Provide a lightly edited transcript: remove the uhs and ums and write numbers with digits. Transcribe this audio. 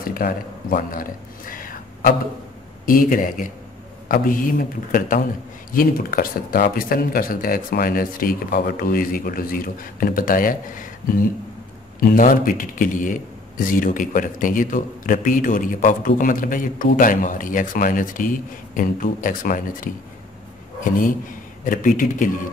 क्या आ रहा है, 1 आ रहा है। अब एक रह गया, अब ये मैं पुट करता हूँ ना, ये नहीं पुट कर सकता, आप इस तरह नहीं कर सकते x minus 3 के power 2 is equal to 0। मैंने बताया नॉन रिपीटेड के लिए 0 के इक्वल रखते हैं, ये तो रिपीट हो रही है, पावर 2 का मतलब है ये 2 टाइम आ रही है, x minus 3 into x minus 3, यानी रिपीटेड के लिए।